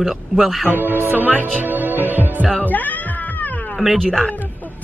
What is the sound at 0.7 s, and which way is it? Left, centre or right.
Speech, right.